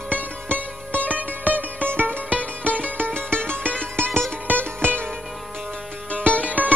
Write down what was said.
(no speech)